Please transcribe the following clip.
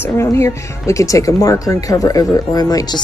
Around here, we could take a marker and cover over it, or I might just